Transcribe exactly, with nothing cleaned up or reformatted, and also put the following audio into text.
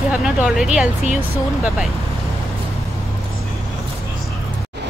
You have not already. I'll see you soon. Bye bye.